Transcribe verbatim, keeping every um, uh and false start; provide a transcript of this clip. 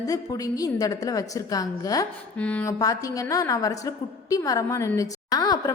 பிடுங்கி இந்த இடத்துல வச்சுருக்காங்க. பார்த்தீங்கன்னா நான் வரச்சில குட்டி மரமாக நின்றுச்சு. நான் அப்புறம்.